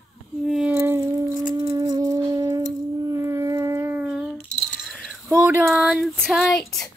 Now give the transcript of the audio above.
Hold on tight.